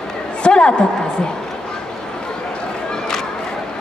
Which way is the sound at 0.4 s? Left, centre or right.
Left.